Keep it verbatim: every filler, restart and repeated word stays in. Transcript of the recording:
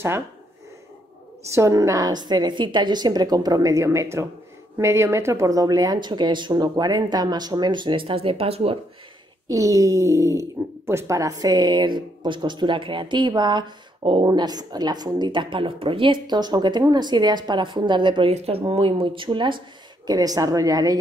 Son unas cerecitas, yo siempre compro medio metro, medio metro por doble ancho, que es uno cuarenta más o menos en estas de Patchwork, y pues para hacer pues costura creativa o unas las funditas para los proyectos, aunque tengo unas ideas para fundas de proyectos muy muy chulas que desarrollaré.